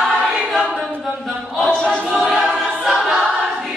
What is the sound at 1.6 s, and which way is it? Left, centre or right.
Choir, centre.